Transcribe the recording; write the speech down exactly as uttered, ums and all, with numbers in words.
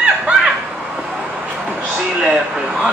She laughing.